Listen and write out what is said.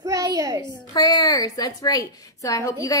Prayers. Prayers, that's right. So I hope you guys